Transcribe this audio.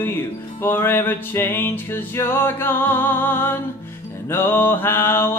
You forever change 'cause you're gone. And oh, how